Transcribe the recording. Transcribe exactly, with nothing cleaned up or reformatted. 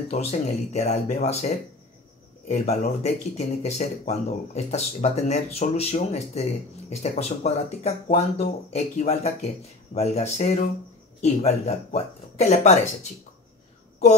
Entonces en el literal B va a ser el valor de x tiene que ser cuando esta va a tener solución este, esta ecuación cuadrática cuando x valga ¿qué? Valga cero y valga cuatro. ¿Qué le parece, chicos?